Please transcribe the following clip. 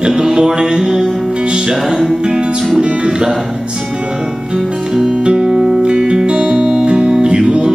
And the morning shines with the lights of love. You will.